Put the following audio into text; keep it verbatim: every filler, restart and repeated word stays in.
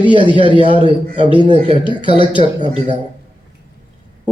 பெரிய அதிகாரி யார் அப்படின்னு கேட்டேன். கலெக்டர் அப்படின்னாங்க.